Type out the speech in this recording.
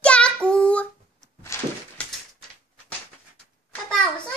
加古。爸爸，我送。